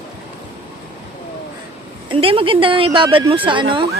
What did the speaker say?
Hindi, maganda nga ibabad mo sa ano.